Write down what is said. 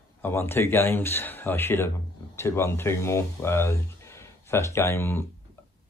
I won 2 games. I should have won 2 more. First game,